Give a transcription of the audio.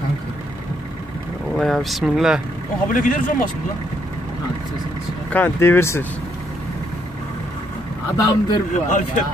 Kanka. Allah ya bismillah. O habile gideriz olmasın lan. Ha, sesini çıkar. Kanka devirsiz. Adamdır bu arada.